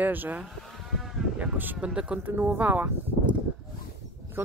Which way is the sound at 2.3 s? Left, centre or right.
Right.